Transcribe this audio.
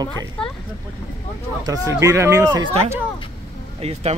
Ok. Entonces, mira, amigos, ahí está. Ahí estamos.